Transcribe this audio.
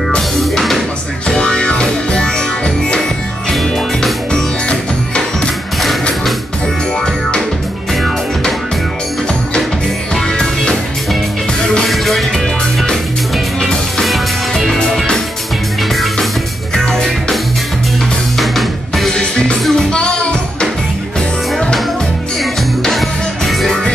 My sanctuary. Another one join you. Music speaks to all.